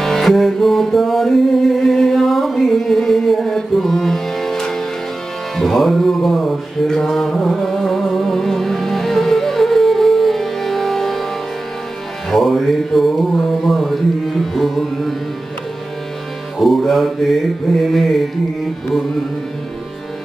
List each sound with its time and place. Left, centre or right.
0.0 s music: centre
12.3 s music: centre
16.5 s mantra: centre